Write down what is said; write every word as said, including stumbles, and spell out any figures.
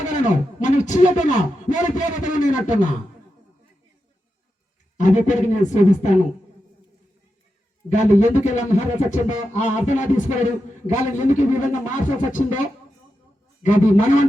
మనం చీయటున్నా, నేను దేవతలు నేనంటున్నా. అది కొరకు నేను శోభిస్తాను. గాలి ఎందుకు ఇలా మారాల్సి వచ్చిందో ఆ అర్ధనారీశ్వరుడు గాలిని ఎందుకు ఈ విధంగా మార్చాల్సి వచ్చిందో గది మనం.